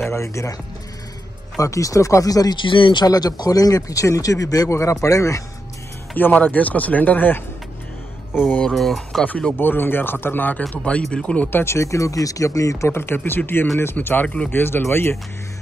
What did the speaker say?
जाएगा गिरा है। बाकी इस तरफ काफ़ी सारी चीज़ें इंशाल्लाह जब खोलेंगे, पीछे नीचे भी बैग वगैरह पड़े हुए हैं। ये हमारा गैस का सिलेंडर है और काफ़ी लोग बोल रहे होंगे यार ख़तरनाक है, तो भाई बिल्कुल होता है। 6 किलो की इसकी अपनी टोटल कैपेसिटी है। मैंने इसमें 4 किलो गैस डलवाई है।